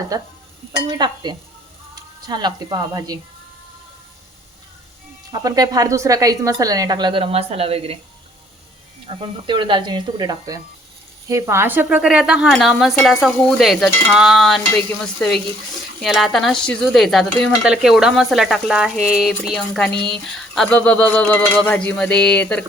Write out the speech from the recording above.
घालतात, पण मी टाकते, छान लागते पहा भाजी. आपण काही फार दुसरा काहीच मसाला नाही टाकला, गरम मसाला वगैरे. आपण फक्त एवढे दालचिनी तुकडे टाकतोय. हे पहा, अशा प्रकारे आता हा ना मसाला असा होऊ द्यायचा छानपैकी मस्तपैकी. याला आता ना शिजू द्यायचा. आता तुम्ही म्हणताल केवढा मसाला टाकला आहे प्रियंकानी अबा बाबा बाबा बाबा भाजीमध्ये, तर.